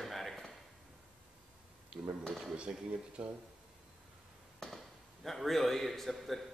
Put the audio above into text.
Dramatic. You remember what you were thinking at the time? Not really, except that